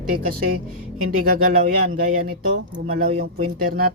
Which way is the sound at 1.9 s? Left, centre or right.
Right.